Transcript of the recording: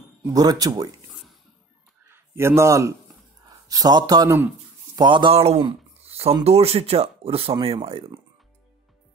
വിറച്ചുപോയി. എന്നാൽ സാത്താനും പാതാളവും സന്തോഷിച്ച ഒരു സമയമായിരുന്നു.